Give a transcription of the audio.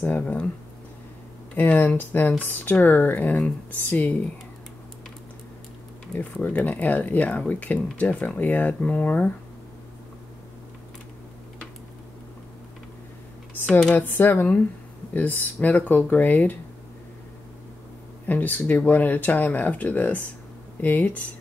7. And then stir and see if we're going to add. Yeah, we can definitely add more. So that 7 is medical grade. I'm just going to do one at a time after this. 8.